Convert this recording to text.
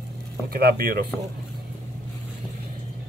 Look at that beautiful.